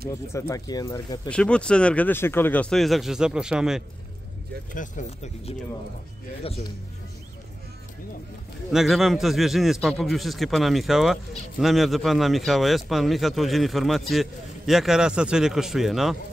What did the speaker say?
Budce takiej energetycznej. Przy budce energetycznej kolega stoi, także zapraszamy. Nagrywamy to zwierzyniec papugi wszystkie pana Michała. Namiar do pana Michała jest. Pan Michał tu udzieli informację, jaka rasa, co ile kosztuje, no.